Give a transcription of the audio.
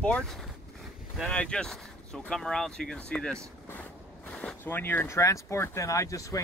Then I just, so come around so you can see this. So when you're in transport, then I just swing.